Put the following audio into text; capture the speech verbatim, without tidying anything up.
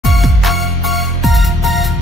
(no speech)